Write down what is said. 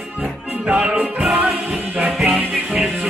Darum tragen, da geht es mir zu.